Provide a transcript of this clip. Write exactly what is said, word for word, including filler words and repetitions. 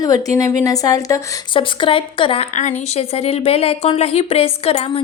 वरती नवीन असाल तर सबस्क्राईब करा आणि शेजारील बेल आयकॉनलाही प्रेस करा.